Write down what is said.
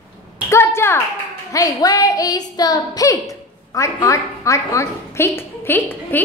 Good job. Hey, where is the pig? Ark, ark, ark, ark. Pig, pig, pig.